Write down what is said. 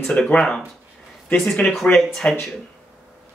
To the ground. This is going to create tension.